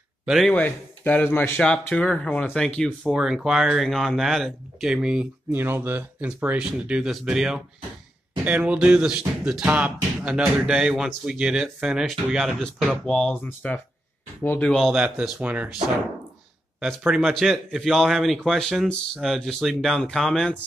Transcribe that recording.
But anyway, that is my shop tour. I want to thank you for inquiring on that. It gave me, you know, the inspiration to do this video. And we'll do the top another day once we get it finished. We got to just put up walls and stuff. We'll do all that this winter. So that's pretty much it. If you all have any questions, just leave them down in the comments.